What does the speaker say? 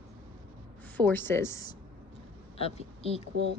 Forces of equal